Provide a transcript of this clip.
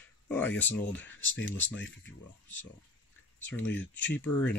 well, I guess an old stainless knife, if you will. So certainly cheaper and